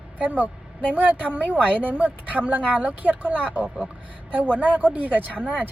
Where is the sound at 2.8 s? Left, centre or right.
Right.